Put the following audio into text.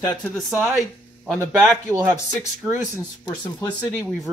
That to the side. On the back, you will have 6 screws, and for simplicity, we've